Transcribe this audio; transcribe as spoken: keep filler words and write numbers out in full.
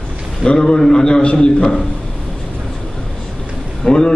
여러분 안녕하십니까? 오늘.